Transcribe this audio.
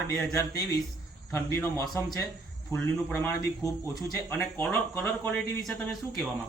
2023 ઠંડીનો મોસમ છે, ફૂલનીનું પ્રમાણ બી ખૂબ ઓછું છે અને કલર ક્વોલિટી વિશે તમે શું કહેવા માંગો?